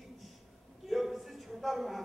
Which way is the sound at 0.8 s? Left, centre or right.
Centre.